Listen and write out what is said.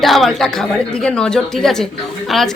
পাল্টা খাবারের দিকে নজর, ঠিক আছে। আর আজকে।